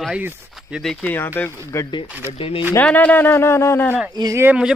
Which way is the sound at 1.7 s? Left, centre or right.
Left.